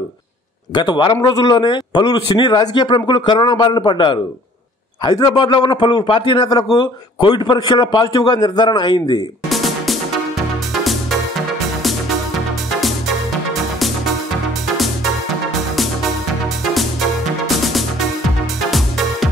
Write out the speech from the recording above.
గత వారం రోజుల్లోనే పలువురు సినీ రాజకీయ ప్రముఖులు కరోనా బారిన పడ్డారు. హైదరాబాద్లో ఉన్న పలువురు పార్టీ నేతలకు కోవిడ్ పరీక్షల్లో పాజిటివ్గా నిర్ధారణ అయింది.